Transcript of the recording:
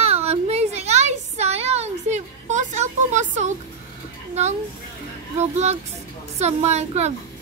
Amazing! Ay, sayang! Si Boss L pumasok ng Roblox sa Minecraft.